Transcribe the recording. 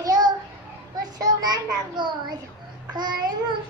Eu vou chamar agora.